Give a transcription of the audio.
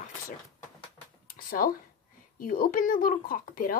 Officer. So, you open the little cockpit up.